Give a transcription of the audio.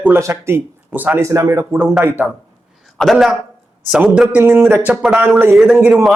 ഉള്ള ശക്തി മൂസാ അലൈഹി സ്വലാമയുടെ കൂടെ ഉണ്ടായിട്ടാണ്. അതല്ല, സമുദ്രത്തിൽ നിന്ന് രക്ഷപ്പെടാനുള്ള ഏതെങ്കിലും